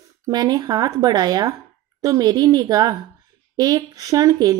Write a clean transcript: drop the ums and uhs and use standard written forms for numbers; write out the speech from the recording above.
मैंने हाथ बढ़ाया तो मेरी निगाह एक क्षण के